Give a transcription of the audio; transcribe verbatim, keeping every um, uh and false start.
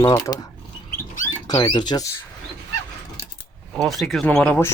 Alta kaydıracağız. on sekiz numara boş.